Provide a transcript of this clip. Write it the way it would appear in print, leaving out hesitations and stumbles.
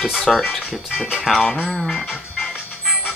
To start to get to the counter.